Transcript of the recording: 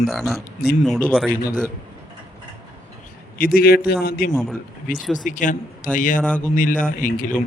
എന്താണ് നിന്നോട് പറയുന്നത്? ഇത് കേട്ട് ആദ്യം അവൾ വിശ്വസിക്കാൻ തയ്യാറാകുന്നില്ല എങ്കിലും.